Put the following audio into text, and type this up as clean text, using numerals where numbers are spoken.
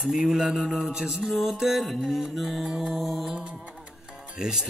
Mi una noches no terminó. Esto.